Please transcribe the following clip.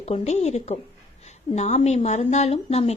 கொண்டே இருக்கும். நாமே மறந்தாலும் நம்மை.